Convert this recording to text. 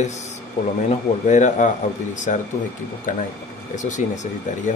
Por lo menos volver a utilizar tus equipos Canaima. Eso sí, necesitarías